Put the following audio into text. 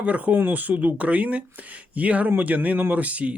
Верховного суду України є громадянином Росії.